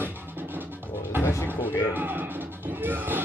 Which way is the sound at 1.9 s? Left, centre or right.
Right.